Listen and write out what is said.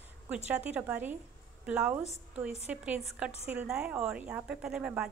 Gujarati Rabari blouse. तो इससे Prince cut सिलना है और यहाँ पे पहले मैं बाजू।